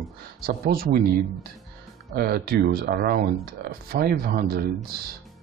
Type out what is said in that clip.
Suppose we need to use around 500.